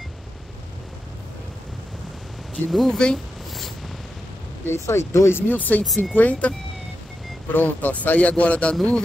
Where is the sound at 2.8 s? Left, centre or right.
Centre.